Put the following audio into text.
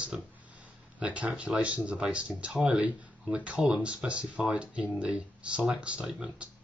Their calculations are based entirely on the columns specified in the select statement.